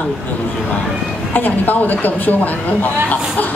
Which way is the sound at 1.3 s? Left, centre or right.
Left.